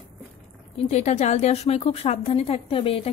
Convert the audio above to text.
কিন্তু এটা জাল দেওয়ার সময় খুব সাবধানে থাকতে হবে, এটা।